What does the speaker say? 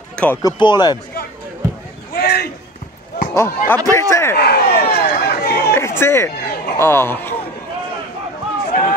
Come on, good ball in. Oh, I beat it! Hit it! Oh.